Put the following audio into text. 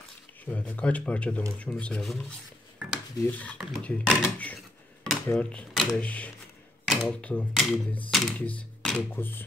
Şöyle kaç parçadan oluşuyor onu sayalım. 1, 2, 3, 4, 5, 6, 7, 8, 9.